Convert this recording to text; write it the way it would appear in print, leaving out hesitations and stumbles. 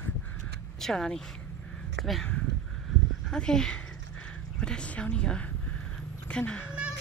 去了哪里？这边。OK，我的小女儿，看她。